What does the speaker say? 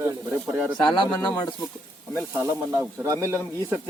ಬರೀ ಪರಿಹಾರ. ಸಾಲ ಮನ್ನಾ ಮಾಡಿಸ್ಬೇಕು. ಆಮೇಲೆ ಸಾಲ ಮನ್ನಾ ಆಗ್ಬೇಕು ಸರ್. ಆಮೇಲೆ ನಮ್ಗೆ ಈ ಸರ್ತಿ.